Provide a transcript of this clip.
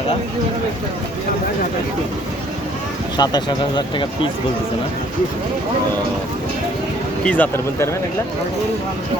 27-28 হাজার টাকা পিস বলতেছে না? ও, কি জাতের বলতে পারবেন এগুলা?